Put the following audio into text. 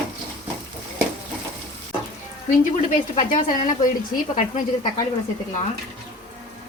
இஞ்சி பூண்டு பேஸ்ட் பச்சை வாசனை எல்லாம் போயிடுச்சு. இப்போ கட் பண்ணி வச்சுக்கிற தக்காளி பழம் சேர்த்துக்கலாம்.